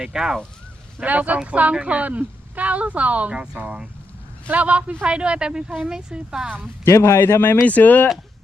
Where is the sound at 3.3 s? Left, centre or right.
Centre.